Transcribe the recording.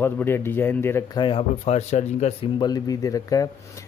बहुत बढ़िया डिजाइन दे रखा है। यहाँ पे फास्ट चार्जिंग का सिंबल भी दे रखा है।